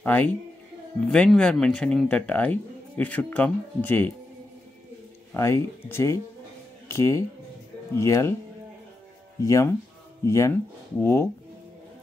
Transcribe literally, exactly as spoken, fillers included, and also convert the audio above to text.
I, when we are mentioning that I, it should come J. I, J, K, L, M, N, O.